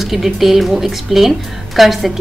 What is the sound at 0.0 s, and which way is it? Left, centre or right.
A woman's voice, centre.